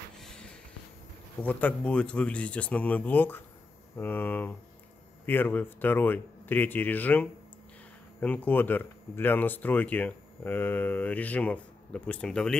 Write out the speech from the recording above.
Вот так будет выглядеть основной блок. Первый, второй, третий режим. Энкодер для настройки режимов, допустим, давления.